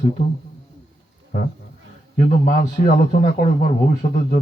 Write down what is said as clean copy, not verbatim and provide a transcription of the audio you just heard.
তো। হ্যাঁ, কিন্তু মানসি আলোচনা করে উমার ভবিষ্যতের জন্য।